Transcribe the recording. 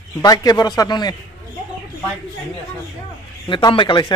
Bike ke boro sir nongni? Bike simi sir. Nge tam bai kalaisa?